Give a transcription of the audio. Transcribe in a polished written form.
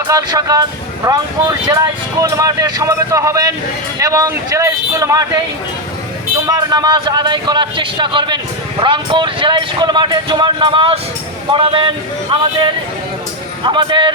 সকাল সকাল রংপুর জেলা স্কুল মাঠে সমবেত হবেন এবং জেলা স্কুল মাঠেই জুমার নামাজ আদায় করার চেষ্টা করবেন। রংপুর জেলা স্কুল মাঠে জুমার নামাজ পড়াবেন আমাদের।